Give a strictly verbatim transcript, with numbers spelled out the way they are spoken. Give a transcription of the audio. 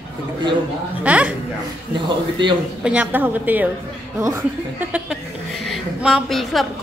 ទៀវ ហ៎ ញ៉ាំគុយទាវ ប្រញាប់ទៅហូបគុយទាវមកពីក្លឹប។